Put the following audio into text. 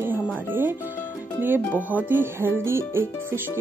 हमारे लिए बहुत ही हेल्दी एक फ़िश।